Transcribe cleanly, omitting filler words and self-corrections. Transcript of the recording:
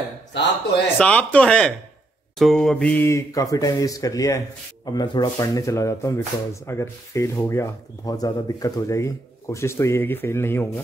सांप तो है, सांप तो है। तो अभी काफ़ी टाइम वेस्ट कर लिया है, अब मैं थोड़ा पढ़ने चला जाता हूँ because अगर फेल हो गया तो बहुत ज़्यादा दिक्कत हो जाएगी। कोशिश तो ये है कि फेल नहीं होऊंगा।